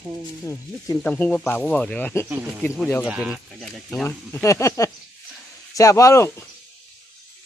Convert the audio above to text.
กินตำหุ่งว่าปากว่าเบาเดี๋ยว กินผู้เดียวก็เป็น ก็อยากจะกิน เอามา แซ่บบ่ลูก?